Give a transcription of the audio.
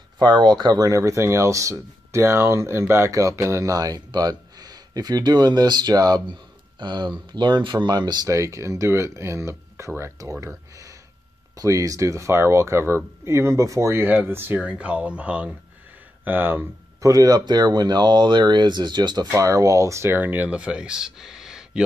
Firewall cover and everything else down and back up in a night. But if you're doing this job, learn from my mistake and do it in the correct order. Please do the firewall cover even before you have the steering column hung. Put it up there when all there is is just a firewall staring you in the face.